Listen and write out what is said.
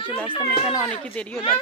চলে আসতাম, এখানে অনেকই দেরি হলো।